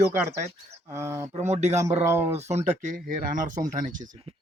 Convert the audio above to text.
काढतायत. प्रमोद दिगंबरराव सोनटक्के हे राहणार सोमठाण्याचेच आहेत.